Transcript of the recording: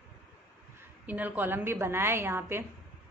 Inner column भी बनाया है यहाँ पे।